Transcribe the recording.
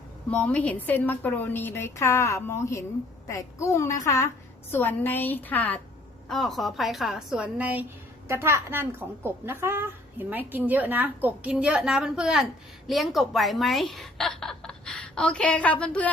มองไม่เห็นเส้นมักกะโรนีเลยค่ะ มองเห็นแต่กุ้งนะคะ ส่วนในถาดอ้อขออภัยค่ะ ส่วนในกระทะนั่นของกบนะคะ เห็นไหมกินเยอะนะ กบกินเยอะนะเพื่อนๆ เลี้ยงกบไหวไหม โอเคค่ะเพื่อนๆ